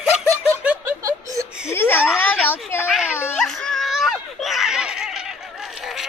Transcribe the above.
你是想跟他聊天吗？